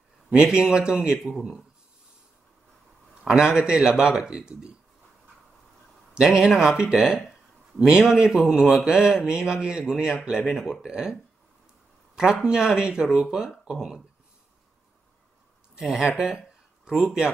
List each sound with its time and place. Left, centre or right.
0.3 s a man's voice: centre
3.3 s a man's voice: centre
6.1 s a man's voice: centre
9.8 s speech: centre
10.1 s a man's voice: centre
12.2 s a man's voice: centre
15.8 s a man's voice: centre